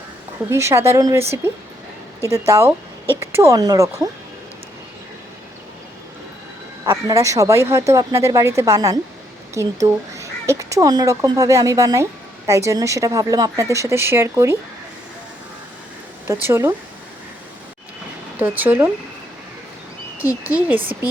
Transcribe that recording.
খুবই সাধারণ রেসিপি, কিন্তু তাও একটু অন্যরকম। আপনারা সবাই হয়তো আপনাদের বাড়িতে বানান, কিন্তু একটু অন্যরকমভাবে আমি বানাই, তাই জন্য সেটা ভাবলাম আপনাদের সাথে শেয়ার করি। তো চলুন কী কী রেসিপি।